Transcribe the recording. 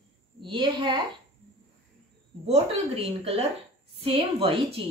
ये है bottle green colour, same वही चीज।